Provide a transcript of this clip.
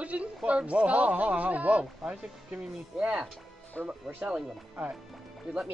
Whoa, whoa, hold on, whoa. Why is it giving me... Yeah, we're selling them. Alright. Dude, let me.